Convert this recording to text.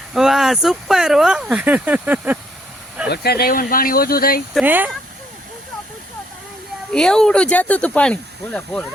વાહ, સુપર હો. વરસાદ આવ્યો ને પાણી ઓછું થાય. હે, એવડું જતું તું પાણી. ફૂલે ફૂલ.